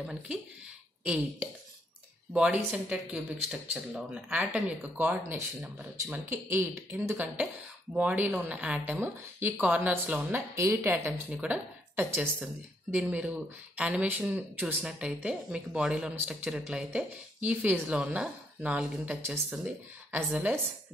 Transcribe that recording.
మనకి 8. Body centred cubic స్ట్రక్చర్లో ఉన్న atom యొక్క కోఆర్డినేషన్ నెంబర్ వచ్చి మనకి 8. ఎందుకంటే బాడీలో ఉన్న యాటమ్ ఈ కార్నర్స్లో ఉన్న 8 యాటమ్స్ని కూడా టచ్ చేస్తుంది. దీన్ని మీరు యానిమేషన్ చూసినట్టయితే మీకు బాడీలో ఉన్న స్ట్రక్చర్ ఎట్లయితే ఈ ఫేజ్లో ఉన్న 4ని టచ్ చేస్తుంది, as well as.